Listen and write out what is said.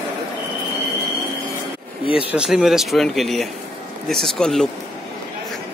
ये स्पेशली मेरे स्टूडेंट के लिए। This is called loop.